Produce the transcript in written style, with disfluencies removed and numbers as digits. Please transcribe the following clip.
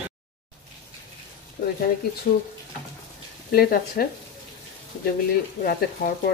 তো এখানে কিছু প্লেট আছে যেগুলি রাতে খাওয়ার পর।